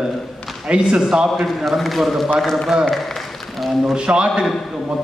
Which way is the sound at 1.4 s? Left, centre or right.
Centre.